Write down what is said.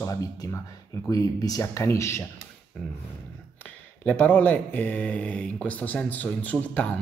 La vittima, in cui vi si accanisce. Le parole in questo senso insultanti.